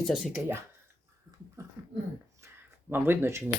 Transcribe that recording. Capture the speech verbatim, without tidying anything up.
Дивіться, скільки я. Вам видно чи ні?